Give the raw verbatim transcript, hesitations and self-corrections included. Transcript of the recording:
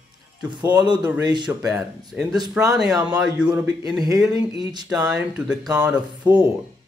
To follow the ratio patterns. In this pranayama, you're going to be inhaling each time to the count of four.